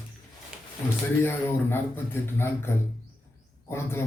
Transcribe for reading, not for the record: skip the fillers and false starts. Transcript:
ஒரு சரியாக ஒரு 48 நாட்கள் குளத்தில்.